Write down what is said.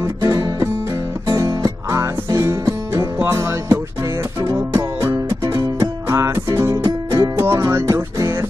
Toe? Hasie, hoekom is jou ster so kort? Hasie, hoekom is jou ster